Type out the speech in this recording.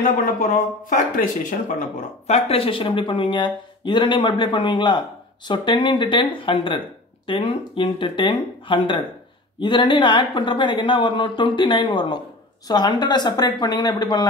என்ன பண்ண போகிறோம்? ஃபேக்டரைசேஷன் பண்ண போகிறோம். ஃபேக்டரைசேஷன் எப்படி பண்ணுவீங்க? இது ரெண்டையும் மல்டிப்ளை பண்ணுவீங்களா? So 10 into 10 100, 10 into 10 100. இது ரெண்டையும் நான் ஆட் பண்ணுறப்ப எனக்கு என்ன வரணும்? 29 வரணும். ஸோ 100 செப்பரேட் பண்ணிங்கன்னா எப்படி பண்ணலாம்?